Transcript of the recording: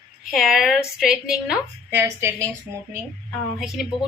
Hair straightening ন? Hair straightening, smoothening. অঁ, সেইখিনি বহুত।